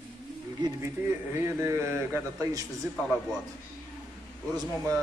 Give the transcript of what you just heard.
ال guide BT هي اللي قاعدة تطيش في الزيت تاع la boîte. Heureusement.